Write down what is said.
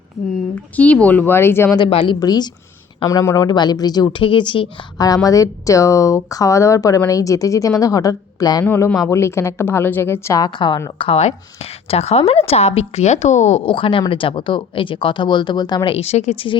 কী বলবো। আর এই যে আমাদের বালি ব্রিজ, আমরা মোটামুটি বালি ব্রিজে উঠে গেছি। আর আমাদের খাওয়া দাওয়ার পরে মানে এই যেতে যেতে আমাদের হঠাৎ প্ল্যান হলো, মা বললো এখানে একটা ভালো জায়গায় চা খাওয়ায়, চা খাওয়া মানে চা বিক্রি হয়, তো ওখানে আমরা যাবো। তো এই যে কথা বলতে বলতে আমরা এসে গেছি। সেই।